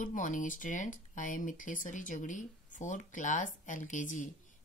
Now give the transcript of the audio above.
Good morning students, I am Mithileswari Jagdi, 4th class LKG.